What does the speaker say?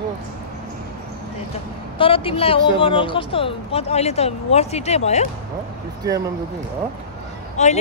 त्यही त। तर तिमीलाई ओभरअल कस्तो, अहिले त वर्थ इटै भयो? 50 mm जति। अहिले।